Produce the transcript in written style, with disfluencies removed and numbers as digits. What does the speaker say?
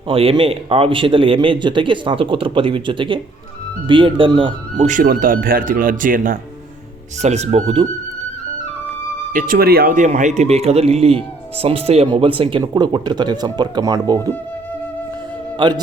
MA ಆ ವಿಷಯದಲ್ಲಿ MA ಜೊತೆಗೆ ಸ್ನಾತಕೋತ್ತರ ಪದವಿ ಜೊತೆಗೆ ಬಿ.ಎಡನ್ನು ಮುಗಿಸಿರುವಂಥ ಅಭ್ಯರ್ಥಿಗಳ ಅರ್ಜಿಯನ್ನು ಸಲ್ಲಿಸಬಹುದು. ಹೆಚ್ಚುವರಿ ಯಾವುದೇ ಮಾಹಿತಿ ಬೇಕಾದಲ್ಲಿ ಇಲ್ಲಿ ಸಂಸ್ಥೆಯ ಮೊಬೈಲ್ ಸಂಖ್ಯೆಯನ್ನು ಕೂಡ ಕೊಟ್ಟಿರ್ತಾರೆ, ಸಂಪರ್ಕ ಮಾಡಬಹುದು. ಅರ್ಜಿ.